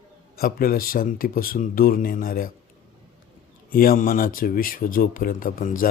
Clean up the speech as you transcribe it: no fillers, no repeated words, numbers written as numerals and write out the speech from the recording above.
आपल्याला शांतीपासून दूर नेणाऱ्या या मनाचं विश्व जोपर्यंत आपण.